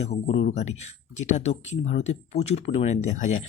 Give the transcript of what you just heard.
দেখো গরুর গাড়ি, যেটা দক্ষিণ ভারতে প্রচুর পরিমাণে দেখা যায়।